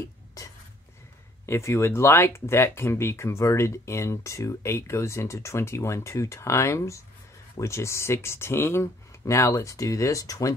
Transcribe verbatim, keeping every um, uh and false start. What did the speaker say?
If you would like, that can be converted into eight goes into twenty-one two times, which is sixteen. Now let's do this.